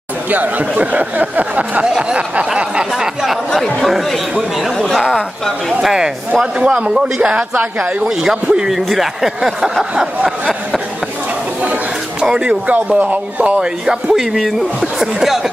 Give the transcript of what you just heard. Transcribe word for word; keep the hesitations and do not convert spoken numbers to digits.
啊，欸，我我问讲你该较早起来，伊讲伊较配面起来。哦，你有够无风度的，伊较配面。